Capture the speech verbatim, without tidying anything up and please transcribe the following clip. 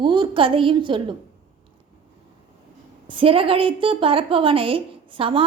ஊர்க் கதையும் சொல்லும். சிறகடித்துப் பறப்பவனை சமா.